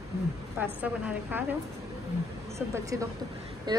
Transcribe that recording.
Pasta बना रहे, खा रहे हो सब बच्चे लोग तो।